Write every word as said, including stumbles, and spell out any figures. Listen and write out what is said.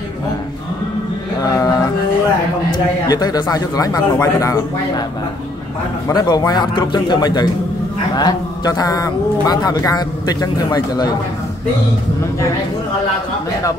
អឺនិយាយទៅដោយសារយើងស្រឡាញ់បានមកវាយប្រដាល់ បាទបាទ មកតែបើវាយអត់គ្រប់ចឹងធ្វើម៉េចទៅ? បាទ ចង់ថាបានថវិកាតិចចឹងធ្វើម៉េចឥឡូវ? នឹងដល់។